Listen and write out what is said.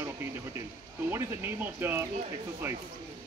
In the hotel. So what is the name of the exercise?